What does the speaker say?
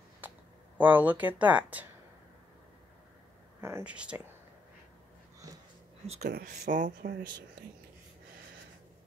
Well, look at that. How interesting. It's gonna fall apart or something.